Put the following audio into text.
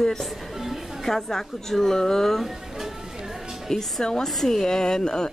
Casaco de lã. E são assim,